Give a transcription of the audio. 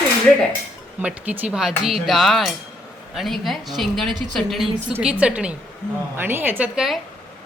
Favourite आहे. मटकीची भाजी, डाळ आणि हे काय, शेंगदाण्याची चटणी, सुकी चटणी. आणि ह्याच्यात काय?